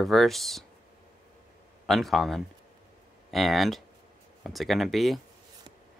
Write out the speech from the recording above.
Reverse, uncommon, and what's it gonna be?